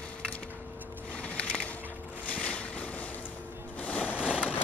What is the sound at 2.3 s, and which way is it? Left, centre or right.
Boat, left.